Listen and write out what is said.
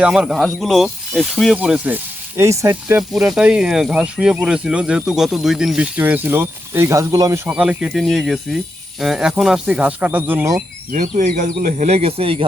আমার ঘাসগুলো শুয়ে পড়েছে, এই সাইডটা পুরোটাই ঘাস শুয়ে পড়েছিল, যেহেতু গত 2 দিন বৃষ্টি হয়েছিল। এই ঘাসগুলো আমি সকালে কেটে নিয়ে গেছি। এখন আসছি ঘাস কাটার জন্য, যেহেতু এই গাছগুলো হেলে গেছে, এই।